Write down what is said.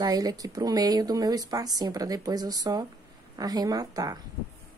Ele aqui pro meio do meu espacinho, pra depois eu só arrematar.